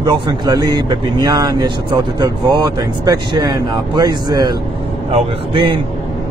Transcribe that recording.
באופן כללי בבניין יש הוצאות יותר גבוהות, ה inspection, ה appraisal, העורך דין.